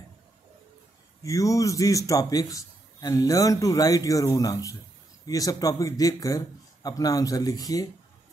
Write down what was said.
Use these topics and learn to write your own answer. ये सब topic देखकर अपना आंसर लिखिए।